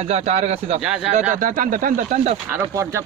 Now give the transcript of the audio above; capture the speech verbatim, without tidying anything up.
যা টায়ারের কাছে যাও। যা, যা, যা, টান দাও, টান দাও, টান দাও। আরো পর্যাপ্ত।